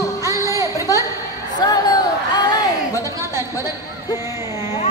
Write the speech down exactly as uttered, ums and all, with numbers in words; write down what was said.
Alaihi. Pripun? Shallu alaihi. Mboten ngoten, mboten.